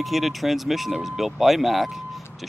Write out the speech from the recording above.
Dedicated transmission that was built by Mack to